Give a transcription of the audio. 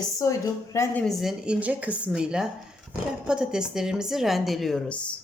Soyduk. Rendemizin ince kısmıyla patateslerimizi rendeliyoruz.